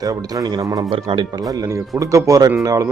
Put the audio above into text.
தேவைப்பட்டுச்சுன்னா நீங்கள் நம்ம நம்பருக்கு கான்டாக்ட் பண்ணலாம். இல்லை நீங்கள் கொடுக்க போகிறனாலுமே.